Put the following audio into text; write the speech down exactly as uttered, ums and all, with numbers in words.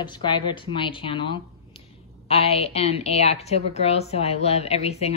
Subscriber to my channel. I am a October girl, so I love everything.